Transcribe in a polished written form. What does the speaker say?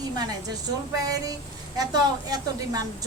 মানে যে জলপাইয়েরই এত এত ডিমান্ড।